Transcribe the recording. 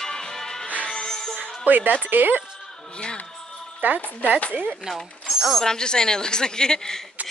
Wait, that's it? Yeah. That's it? No. Oh. But I'm just saying it looks like it.